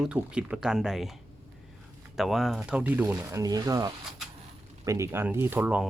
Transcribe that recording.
รู้ถูกผิดประการใด แต่ว่าเท่าที่ดูเนี่ย อันนี้ก็ เป็นอีกอันที่ทดลอง